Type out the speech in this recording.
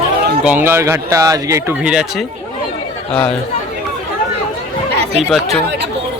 গঙ্গার ঘাটটা আজকে একটু ভিড় আছে, আর দেখতেই পাচ্ছ।